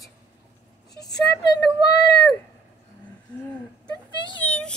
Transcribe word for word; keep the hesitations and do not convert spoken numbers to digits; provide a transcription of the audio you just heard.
She's trapped underwater. The fishies.